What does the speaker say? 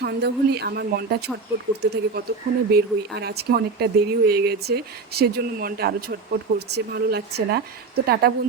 সন্ধ্যা হলেই আমার মনটা ছটফট করতে থাকে কতক্ষণে বের হই, আর আজকে অনেকটা দেরি হয়ে গেছে, সেজন্য মনটা আরও ছটফট করছে, ভালো লাগছে না। তো টাটা।